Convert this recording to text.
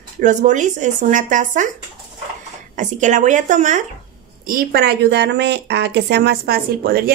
Los bolis es una taza, así que la voy a tomar y para ayudarme a que sea más fácil poder